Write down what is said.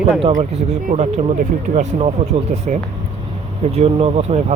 এখন তো আবার কিছু কিছু প্রোডাক্টের মধ্যে 50% অফও চলতেছে। এর জন্য প্রথমে।